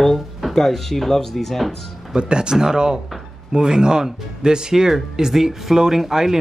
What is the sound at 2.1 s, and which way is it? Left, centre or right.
Speech, right.